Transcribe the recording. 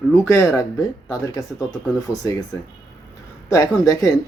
লুকায় রাখবে তাদের কাছে ততক্ষণে পৌঁছে গেছে। তো এখন দেখেন,